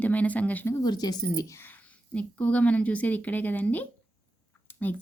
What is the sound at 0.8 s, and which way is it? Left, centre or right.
Speech, left.